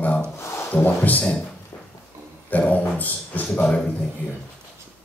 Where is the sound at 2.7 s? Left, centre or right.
Left.